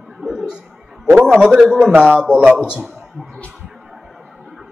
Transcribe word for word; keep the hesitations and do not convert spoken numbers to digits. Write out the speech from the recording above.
বরং আমাদের এগুলো না বলা উচিত।